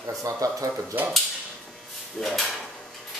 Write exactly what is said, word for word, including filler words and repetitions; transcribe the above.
That's not that type of job. Yeah.